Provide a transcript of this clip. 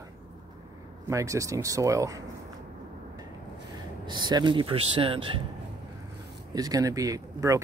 My existing soil. 70% is going to be broken.